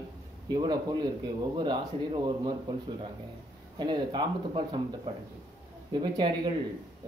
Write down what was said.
இவ்வளோ பொருள் இருக்குது. ஒவ்வொரு ஆசிரியரும் ஒவ்வொரு மாதிரி பொருள் சொல்கிறாங்க. ஏன்னா இது காமத்துப்பால் சம்மந்தப்பட்டது. விபச்சாரிகள்.